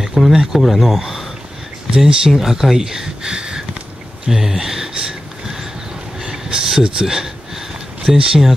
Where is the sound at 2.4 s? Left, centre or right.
Centre; by 3.6 s right.